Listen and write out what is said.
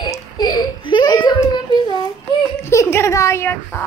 I don't remember that. You took all your